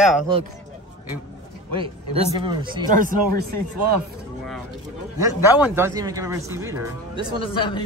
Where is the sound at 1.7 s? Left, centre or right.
Centre.